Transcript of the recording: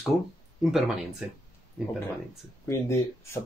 In permanenze. In permanenze. Quindi.